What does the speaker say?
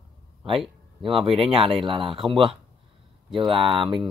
Đấy, nhưng mà vì đến nhà này là không mưa. Giờ mình.